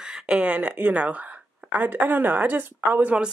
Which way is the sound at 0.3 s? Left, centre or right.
Right.